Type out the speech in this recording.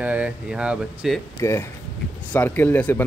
यहाँ बच्चे सर्कल जैसे बना।